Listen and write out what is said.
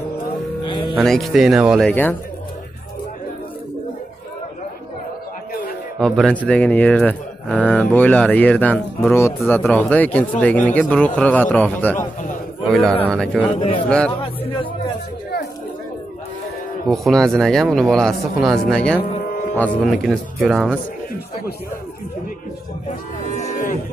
Mana ikkita ena bola ekan. Hop, birinchidagini yeri bo'ylari yerdan 1.30 atrofida, ikkinchidaginiki 1.40 atrofida bo'ylari, mana ko'rib turibsizlar. Bu xunajin ekan, buni bolasi xunajin ekan. Hozir bunikini ko'ramiz.